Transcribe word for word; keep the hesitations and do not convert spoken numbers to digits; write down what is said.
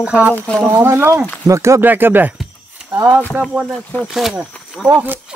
ค่อยลงค่อยลง ค่อยลง มาเกือบได้เกือบได้ เออก็บนเซ่ๆโอ้